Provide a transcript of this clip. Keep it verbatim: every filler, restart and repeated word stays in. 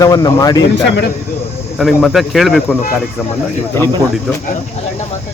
ಮತವನ್ನು ಮಾಡಿ ಅಂತ ನನಗೆ ಮತ ಕೇಳಬೇಕು ಅನ್ನೋ ಕಾರ್ಯಕ್ರಮನ ಇವತ್ತು ಹಮ್ಮಿಕೊಂಡಿದ್ದು.